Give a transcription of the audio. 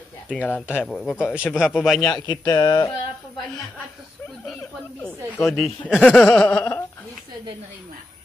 Tinggal lantas ya, Bu. Pokok seberapa banyak kita Berapa banyak ratus kudi pun bisa. Kodi. Bisa dia nerima.